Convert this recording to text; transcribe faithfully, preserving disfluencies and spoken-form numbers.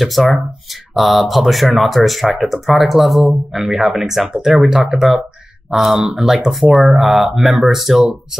Are. Uh, publisher and author is tracked at the product level, and we have an example there we talked about. Um, and like before, uh, members still